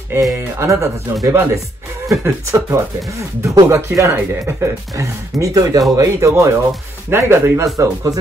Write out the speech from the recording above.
あなたたちの出番です。ちょっと待って。動画切らないで。見といた方がいいと思うよ。何かと言いますと、こち